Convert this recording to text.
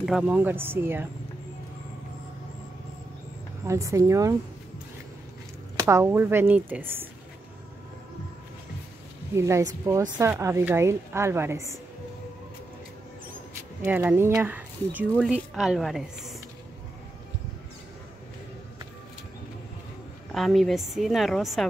Ramón García, al señor Paul Benítez y la esposa Abigail Álvarez, y a la niña Julie Álvarez, a mi vecina Rosa.